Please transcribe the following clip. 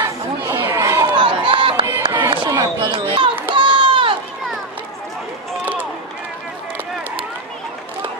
I want Killer Clown to come back. Pretty sure my brother ran.